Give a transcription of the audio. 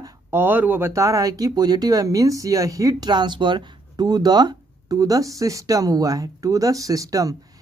और वो बता रहा है कि पॉजिटिव है, मीन्स यह heat transfer to the system हुआ है, to the system.